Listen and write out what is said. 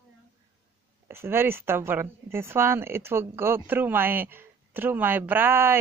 It's very stubborn. This one, it will go through my bra.